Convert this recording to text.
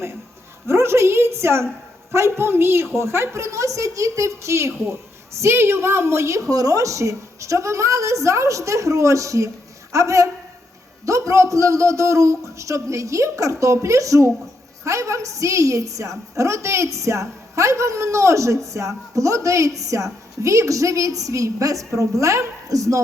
Врожаїться, хай поміху, хай приносять діти втіху. Сію вам, мої хороші, щоби мали завжди гроші, аби добро пливло до рук, щоб не їв картоплі жук. Хай вам сіється, родиться, хай вам множиться, плодиться, вік живіть свій без проблем, знов.